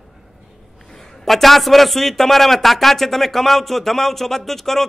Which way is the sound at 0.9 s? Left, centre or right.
Centre.